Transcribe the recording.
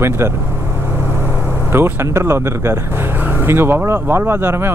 பயந்துட்டார். Road சென்டரில் வந்துருக்காரு. இங்கே வாழ்வாதாரமே.